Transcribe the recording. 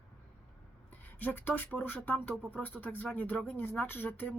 Że ktoś porusza tamtą po prostu tak zwanie drogę, nie znaczy, że ty